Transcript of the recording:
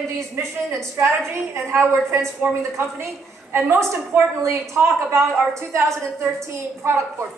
AMD's mission and strategy and how we're transforming the company, and most importantly, talk about our 2013 product portfolio.